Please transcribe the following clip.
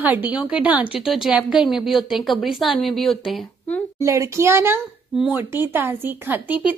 हड्डियों के ढांचे तो अजायब घर में भी होते हैं, कब्रिस्तान में भी होते हैं। लड़कियां ना मोटी ताजी खाती पीती।